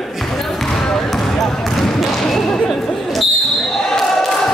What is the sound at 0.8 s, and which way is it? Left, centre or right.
Basketball bounce, centre.